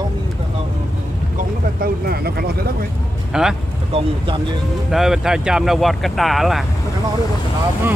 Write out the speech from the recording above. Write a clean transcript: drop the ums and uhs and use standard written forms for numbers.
កងទៅណានៅខាងនោះទៅដឹងវិញ ហ៎ កងចាំយើង ដើរថាចាំនៅវត្តកដាល នៅខាងនោះទេវត្តកដាល។